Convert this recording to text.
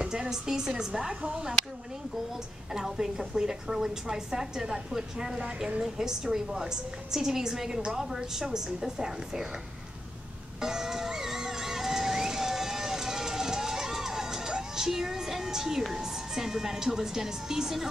Dennis Thiessen is back home after winning gold and helping complete a curling trifecta that put Canada in the history books. CTV's Megan Roberts shows you the fanfare. Cheers and tears. Sanford, Manitoba's Dennis Thiessen.